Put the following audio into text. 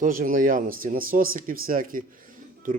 Теж в наявності. Насосики всякі.